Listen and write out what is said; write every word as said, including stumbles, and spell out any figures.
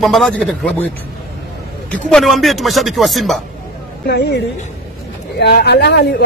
Upambanaji katika klabu yetu. Kikubwa niwaambie tu mashabiki wa Simba. Na hili Al Ahly.